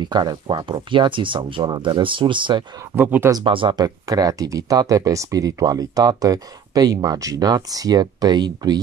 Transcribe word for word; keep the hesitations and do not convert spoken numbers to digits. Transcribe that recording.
Comunicare cu apropiații sau zona de resurse, vă puteți baza pe creativitate, pe spiritualitate, pe imaginație, pe intuiție.